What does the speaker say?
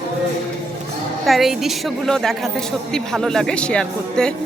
তার এই দৃশ্যগুলো দেখাতে সত্যি ভালো লাগে, শেয়ার করতে।